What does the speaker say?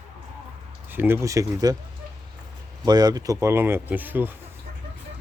Şimdi bu şekilde bayağı bir toparlama yaptım. Şu.